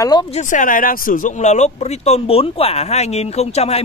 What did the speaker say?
Lốp chiếc xe này đang sử dụng là lốp Bridgestone 4 quả 2020.